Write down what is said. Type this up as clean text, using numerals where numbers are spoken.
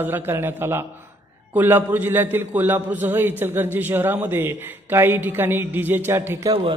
साजरा करण्यात आला. कोल्हापूर जिल्ह्यातील कोल्हापूरसह इचलकरंजी शहरामध्ये काही ठिकाणी डीजेच्या ठेक्यावर.